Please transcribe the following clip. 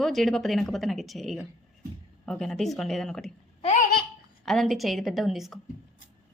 జీడిపప్పు తినకపోతే నాకు ఇచ్చే ఇక, ఓకేనా? తీసుకోండి ఏదైనా ఒకటి. అదంటే ఇచ్చే, ఇది పెద్ద ఉంది, తీసుకో.